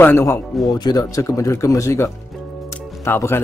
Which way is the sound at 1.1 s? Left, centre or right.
Left.